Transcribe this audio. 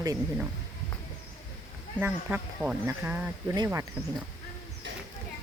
เล่นพี่น้อง นั่งพักผ่อนนะคะ อยู่ในวัดค่ะพี่น้อง